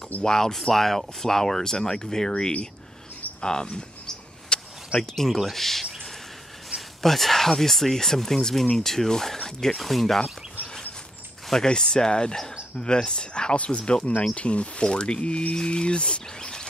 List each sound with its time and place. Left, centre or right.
0.2 s speech: centre
3.3 s speech: centre
4.5 s a sound: left
4.9 s speech: centre
7.0 s speech: centre
9.8 s speech: centre
11.6 s speech: centre